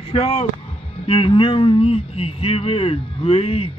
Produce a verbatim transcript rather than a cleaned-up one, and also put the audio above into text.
Shop. There's no need to give it a grade.